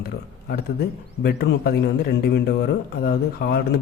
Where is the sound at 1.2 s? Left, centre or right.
Left.